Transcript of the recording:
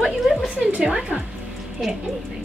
What are you listening to? I can't hear anything.